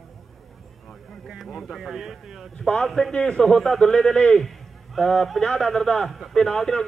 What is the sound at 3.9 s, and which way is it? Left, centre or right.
Speech, left.